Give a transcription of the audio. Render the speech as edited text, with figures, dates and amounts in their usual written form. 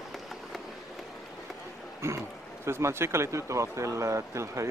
Så hvis man kikker litt utover til høyre.